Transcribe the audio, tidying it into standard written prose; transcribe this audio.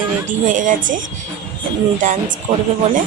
Ready হয়ে গেছে, dance করবে বলে।